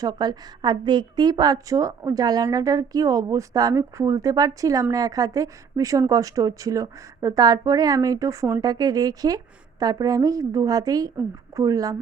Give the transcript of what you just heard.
সকাল। আর দেখতেই পাচ্ছ জানালাটার কি অবস্থা, আমি খুলতে পারছিলাম না এক হাতে, ভীষণ কষ্ট হচ্ছিলো। তো তারপরে আমি একটু ফোনটাকে রেখে তারপরে আমি দু হাতেই খুললাম।